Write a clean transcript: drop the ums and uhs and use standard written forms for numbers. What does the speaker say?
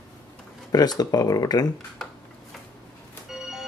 Press the power button.